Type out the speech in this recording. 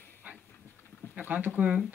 はい、監督。